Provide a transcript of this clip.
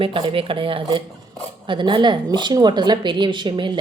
கிடையவே கிடையாது. அதனால் மிஷின் ஓட்டுறதுலாம் பெரிய விஷயமே இல்லை.